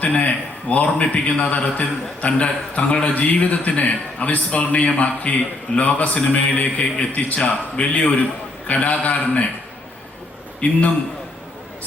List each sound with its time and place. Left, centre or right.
0.0 s a man's voice: left
10.6 s a man's voice: left